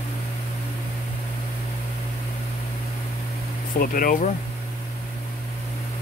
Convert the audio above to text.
Flip it over.